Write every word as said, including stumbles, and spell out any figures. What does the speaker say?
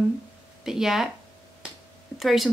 But yeah, throw some